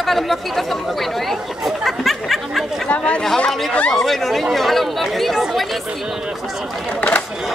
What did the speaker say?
Para los mosquitos son muy buenos, ¿eh? Los abanico más bueno, niño. Para los mosquitos buenísimos.